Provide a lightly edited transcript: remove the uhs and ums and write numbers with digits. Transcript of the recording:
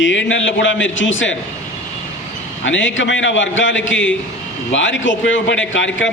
7 నెలలు కూడా మీరు చూశారు, అనేకమైన వర్గాలకి వారికి ఉపయోగపడే కార్యక్రమం.